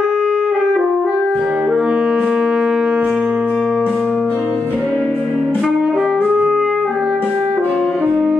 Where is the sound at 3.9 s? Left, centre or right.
Left.